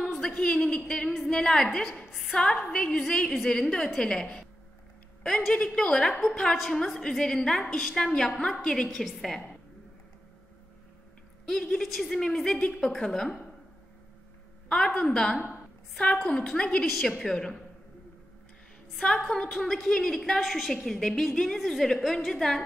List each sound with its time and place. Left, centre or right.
0.0 s a sound: centre
0.4 s a woman's voice: centre
2.0 s a sound: centre
2.3 s a woman's voice: centre
5.5 s a woman's voice: centre
11.4 s a woman's voice: centre
12.2 s a woman's voice: centre
14.7 s a woman's voice: centre
16.8 s a woman's voice: centre
17.2 s a woman's voice: centre
19.0 s a woman's voice: centre